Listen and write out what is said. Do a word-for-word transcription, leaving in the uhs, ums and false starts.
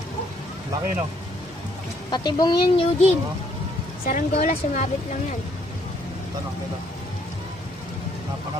Laki, no? Patibong yan, Eugene. Oo. Saranggola, sumabit lang yan. Ito na, ito. Napaka